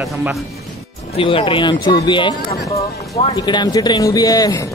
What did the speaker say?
थांबा, ती बघा ट्रेन आमची उभी आहे. तिकडे आमची ट्रेन उभी आहे.